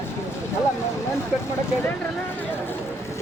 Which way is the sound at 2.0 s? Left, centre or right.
Left.